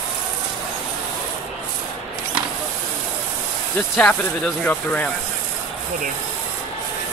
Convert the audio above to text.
Just tap it if it doesn't go up the ramp. Will do.